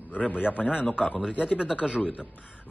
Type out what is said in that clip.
Рэбе, я понимаю, но как? Он говорит, я тебе докажу это.